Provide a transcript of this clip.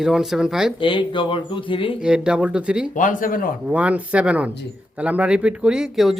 0175 8223 8223 171। 171। জি। তাহলে আমরা রিপিট করি, কেউ।